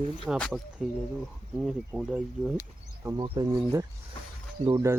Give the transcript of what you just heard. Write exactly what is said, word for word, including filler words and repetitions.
આ પગ થઈ જાય. અહીંયાથી ભૂંડ આવી ગયો છે આ મકાઈની અંદર દોડા.